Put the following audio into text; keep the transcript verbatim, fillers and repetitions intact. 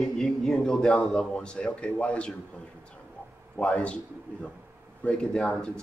You, you can go down the level and say, okay, why is your replenishment time long? Why is, you know, break it down into